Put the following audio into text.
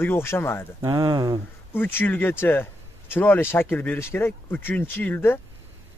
O'xshamaydi. 3 yilgacha chiroyli shakl berish kerak. 3-yilda.